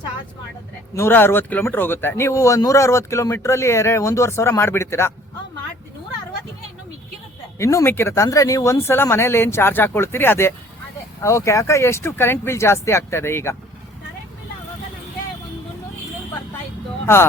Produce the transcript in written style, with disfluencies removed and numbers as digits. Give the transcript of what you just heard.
Charge ಮಾಡಿದ್ರೆ. 160 kilometre ಹೋಗುತ್ತೆ. ನೀವು 160 ಕಿಲೋಮೀಟರ್ ಅಲ್ಲಿ 1,500 ಮಾಡ್ಬಿಡ್ತೀರಾ? ಮಾಡ್ತೀನಿ. 160ಗೆ ಇನ್ನು ಮಿಕ್ಕಿರುತ್ತೆ. ಇನ್ನೂ ಮಿಕ್ಕಿರುತ್ತೆ. ಅಂದ್ರೆ ನೀವು ಒಂದ್ಸಲ ಮನೇಲಿ ಏನ್ ಚಾರ್ಜ್ ಹಾಕೊಳ್ತೀರಿ ಅದೇ. ಅದೇ. ಓಕೆ ಅಕ್ಕ, ಎಷ್ಟು ಕರೆಂಟ್ ಬಿಲ್ ಜಾಸ್ತಿ ಆಗ್ತಾ ಇದೆ ಈಗ? ಕರೆಂಟ್ ಬಿಲ್ ಅವಾಗ ನಮ್ಗೆ ಒಂದ್ 300 200 ಬರ್ತಾ ಇತ್ತು.